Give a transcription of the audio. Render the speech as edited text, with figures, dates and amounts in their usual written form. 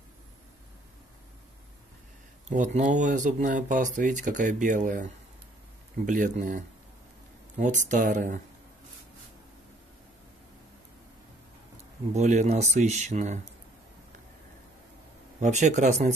Вот новая зубная паста, видите, какая белая, бледная. Вот старая, более насыщенная. Вообще красный